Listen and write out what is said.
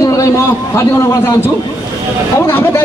म हार्दिक अनुरोध गर्न चाहन्छु। अब हाम्रो।